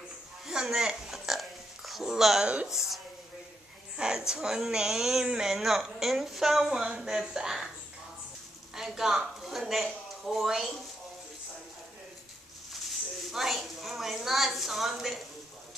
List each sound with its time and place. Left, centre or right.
0.5 s hiccup: centre
2.4 s speech: centre
2.7 s a woman's voice: centre
3.9 s a sound: centre
4.3 s speech: centre
8.7 s a woman's voice: centre
12.8 s speech: centre